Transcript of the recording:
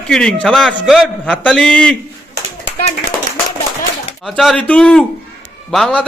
Kidding, সাবাস, good, হাততালি। আচ্ছা ঋতু, বাংলাদেশ।